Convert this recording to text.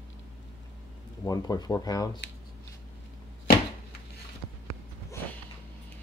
1.4 pounds.